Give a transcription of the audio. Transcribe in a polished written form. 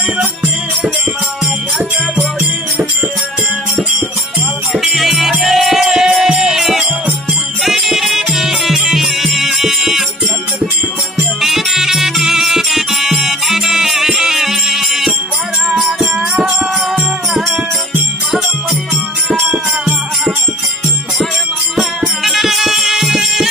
(no speech)